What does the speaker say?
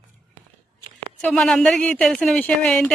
So మనందరికీ తెలిసిన విషయం ఏంటంటే.